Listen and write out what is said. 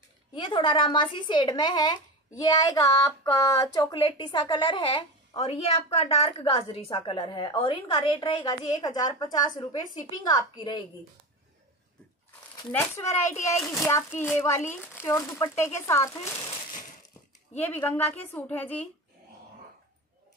ये थोड़ा रामासी शेड में है, ये आएगा आपका चॉकलेटी सा कलर है और ये आपका डार्क गाजरी सा कलर है। और इनका रेट रहेगा जी 1050 रुपये, शिपिंग आपकी रहेगी। नेक्स्ट वैरायटी आएगी जी आपकी ये वाली प्योर दुपट्टे के साथ, ये भी गंगा के सूट है जी।